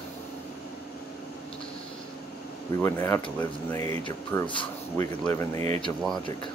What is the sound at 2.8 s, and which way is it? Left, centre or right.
Speech, centre.